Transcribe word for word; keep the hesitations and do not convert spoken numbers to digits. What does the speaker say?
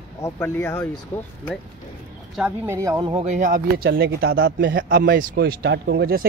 Of कर लिया है, इसको मैं चाबी मेरी ऑन हो गई है। अब ये चलने की तादाद में है। अब मैं इसको स्टार्ट करूँगा। जैसे।